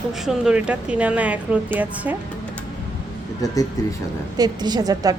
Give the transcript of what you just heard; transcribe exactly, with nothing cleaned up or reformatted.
খুব সুন্দর এটা, তিন আনা এক রতি আছে। এটা তেত্রিশ হাজার। তেত্রিশ হাজার টাকা।